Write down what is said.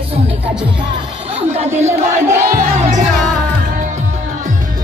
सोने का झुमका हमका दिलवा दे राजा।